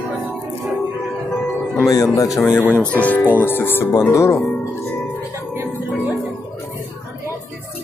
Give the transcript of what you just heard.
Мы идем дальше, мы не будем слушать полностью всю бандуру.